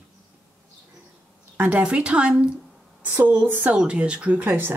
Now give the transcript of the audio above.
And every time Saul's soldiers grew closer,